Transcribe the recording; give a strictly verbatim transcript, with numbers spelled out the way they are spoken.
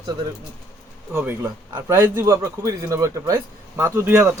বাচ্চাদের হবে এগুলো। আর প্রাইস দিব আপনার খুবই রিজনেবল একটা প্রাইস, মাত্র দুই হাজার।